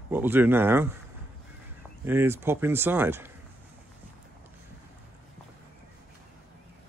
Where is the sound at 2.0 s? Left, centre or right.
Centre.